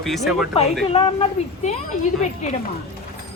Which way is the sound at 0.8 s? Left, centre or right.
Centre.